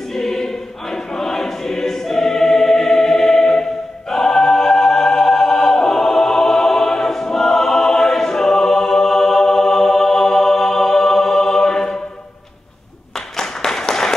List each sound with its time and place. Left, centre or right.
0.1 s choir: centre
13.4 s clapping: centre